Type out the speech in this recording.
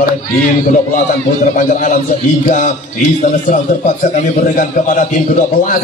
Oleh tim kedua belasan Putra Pancar Alam sehingga Istana Serang terpaksa kami berikan kepada tim kedua belas.